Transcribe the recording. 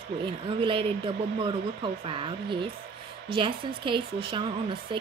An unrelated double murder was profiled. Yes. Jackson's case was shown on the